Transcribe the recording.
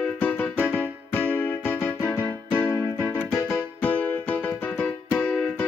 (no speech)